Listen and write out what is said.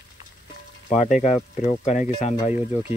पाटे का प्रयोग करें किसान भाइयों, जो कि।